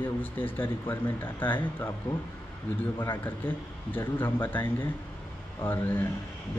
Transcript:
उस देश का रिक्वायरमेंट आता है तो आपको वीडियो बना करके ज़रूर हम बताएंगे। और।